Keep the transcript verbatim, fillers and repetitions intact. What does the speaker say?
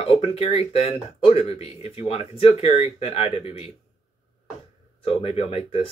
Open carry, then O W B. If you want to concealed carry, then I W B. So maybe I'll make this.